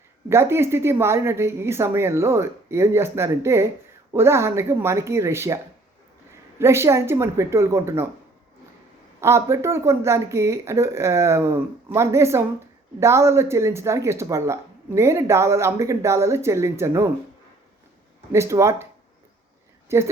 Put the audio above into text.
గతి స్థితి మారినట్టు ఈ సమయంలో ఏం చేస్తున్నారంటే, ఉదాహరణకు మనకి రష్యా నుంచి మనం పెట్రోల్ కొంటున్నాం. ఆ పెట్రోల్ కొనడానికి అంటే మన దేశం డాలర్లో చెల్లించడానికి ఇష్టపడలా. నేను అమెరికన్ డాలర్లు చెల్లించను. నెక్స్ట్ what చేస్తే.